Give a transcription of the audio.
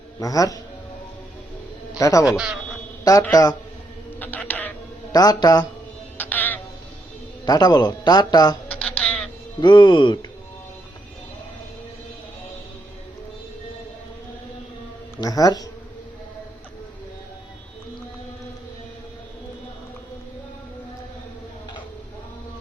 Nahar, tata বলো, tata tata tata বলো, tata. Good. Nahar.